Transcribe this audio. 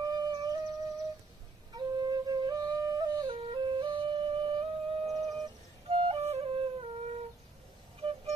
(no speech)